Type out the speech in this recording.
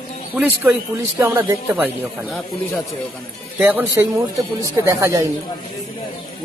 Police কই? পুলিশকে আমরা দেখতে পাইনি ওখানে। হ্যাঁ, পুলিশ আছে ওখানে। তো এখন সেই মুহূর্তে পুলিশকে দেখা যায়নি।